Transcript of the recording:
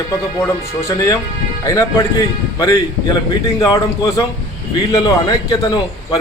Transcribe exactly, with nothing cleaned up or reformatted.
చెప్పకపోవడం శోచనీయం. అయినప్పటికీ మరి ఇలా మీటింగ్ కావడం కోసం వీళ్ళలో అనైక్యతను వారు.